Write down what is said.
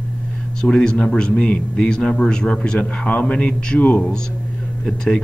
So what do these numbers mean? These numbers represent how many joules it takes.